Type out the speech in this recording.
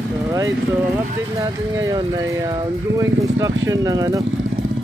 Alright, so ang update natin ngayon ay ongoing construction ng ano,